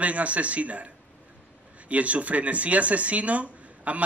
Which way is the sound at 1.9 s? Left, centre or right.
Right.